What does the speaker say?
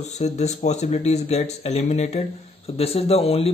So this possibility gets eliminated. So this is the only